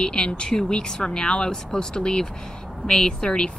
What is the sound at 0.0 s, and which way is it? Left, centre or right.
A woman's voice, left.